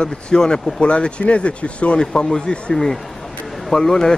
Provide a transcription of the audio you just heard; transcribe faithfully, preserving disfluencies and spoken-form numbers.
Tradizione popolare cinese ci sono i famosissimi palloni.